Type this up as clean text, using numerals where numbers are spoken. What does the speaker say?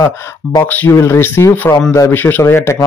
box you will receive from the Visvesvaraya.